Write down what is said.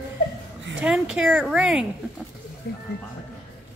10 karat ring.